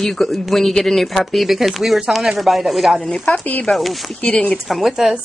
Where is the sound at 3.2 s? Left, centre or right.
Left.